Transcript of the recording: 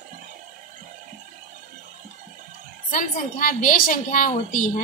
सम संख्याएं वे संख्याएं होती हैं।